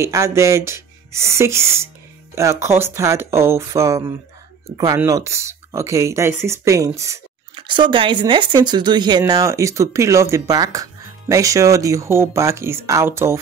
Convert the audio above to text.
I added 6 custard of groundnuts. Okay, that is 6 paints. So guys, the next thing to do here now is to peel off the back. Make sure the whole back is out of.